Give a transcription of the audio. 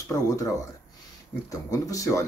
Para outra hora. Então, quando você olha